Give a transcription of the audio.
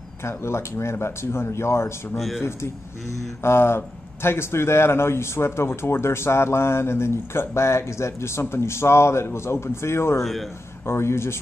Kind of looked like you ran about 200 yards to run 50. Mm-hmm. Take us through that. I know you swept over toward their sideline and then you cut back. Is that just something you saw that it was open field, or you just